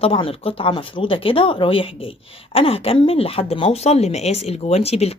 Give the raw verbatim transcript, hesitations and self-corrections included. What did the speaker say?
طبعا القطعة مفروده كده رايح جاي. أنا هكمل لحد ما أوصل لمقاس الجوانتي.